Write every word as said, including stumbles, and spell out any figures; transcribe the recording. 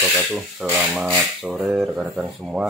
wabarakatuh. Selamat sore rekan-rekan semua.